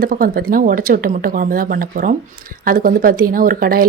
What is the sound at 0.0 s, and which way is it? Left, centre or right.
A woman's voice, right.